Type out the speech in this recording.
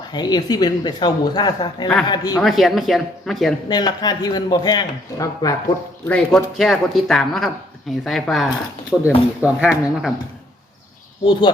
ให้ FC เป็นไปเช่าบูชาซะในราคาที่ เอามาเขียนมาเขียนมาเขียน ในราคาที่มันบ่แพง ครับฝากกดไลค์กดแชร์กดติดตามนะครับ ให้สายฟ้าก็เดิมอีกสองทางหนึ่งนะครับ ปู่ทวด